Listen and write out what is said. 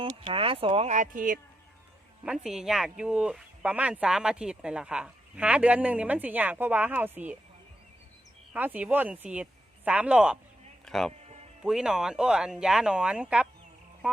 หา 2 อาทิตย์ มันสิยากอยู่ประมาณ 3 อาทิตย์นี่แหละค่ะ หาเดือนหนึ่งนี่มันสิยาก เพราะว่าเฮาสิวนฉีดสามรอบ ครับ ปุ๋ยหนอน โอ้ อันยาหนอนกับ